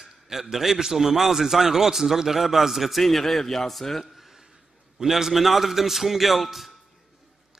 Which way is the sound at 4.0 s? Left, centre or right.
Centre.